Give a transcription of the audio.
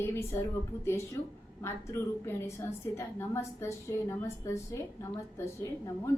દેવી સર્વભૂતેષુ માતૃરૂપેણ સંસ્થિતા, નમસ્તસ્યૈ નમસ્તસ્યૈ નમસ્તસ્યૈ નમો.